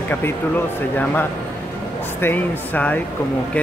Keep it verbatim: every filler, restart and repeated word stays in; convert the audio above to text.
Capítulo se llama Stay Inside, como que.